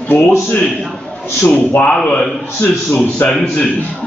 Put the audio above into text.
不是属滑轮，是属绳子。